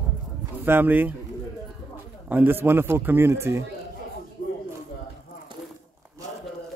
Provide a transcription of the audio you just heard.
Family and this wonderful community.